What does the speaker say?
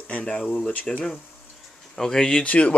and I will let you guys know. Okay, YouTube.